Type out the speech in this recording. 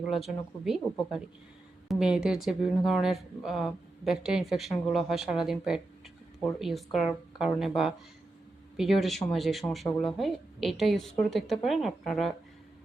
এগুলোর জন্য খুবই উপকারী। মেয়েদের যে বিভিন্ন ধরনের ব্যাকটেরিয়া ইনফেকশনগুলো হয় সারাদিন প্যাড ইউজ করার কারণে বা পিরিয়ডের সময় যে সমস্যাগুলো হয়, এটা ইউজ করে দেখতে পারেন আপনারা।